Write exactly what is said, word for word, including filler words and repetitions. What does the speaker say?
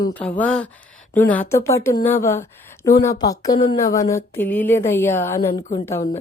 ప్రభా, నువ్వు నాతో పాటు ఉన్నావా, నువ్వు నా పక్కనున్నావా, నాకు తెలియలేదయ్యా అని అనుకుంటా ఉన్నా.